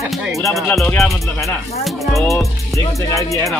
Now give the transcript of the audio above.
पूरा बदला लोगे आप मतलब, है ना। तो देख सकते हैं गाइस, ये है।